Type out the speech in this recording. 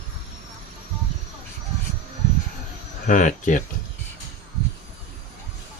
57